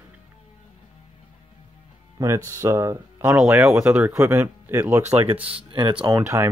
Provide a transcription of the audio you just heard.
When it's on a layout with other equipment, it looks like it's in its own time